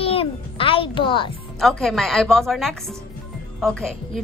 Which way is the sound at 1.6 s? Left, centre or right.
Centre.